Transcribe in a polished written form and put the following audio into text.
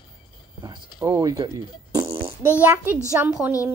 Nice. Oh, he got you. Then you have to jump on him.